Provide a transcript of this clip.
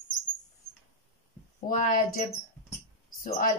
واجب. سؤال.